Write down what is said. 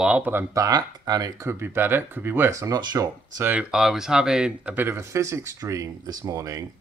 While, but I'm back, and it could be better, it could be worse, I'm not sure. So I was having a bit of a physics dream this morning.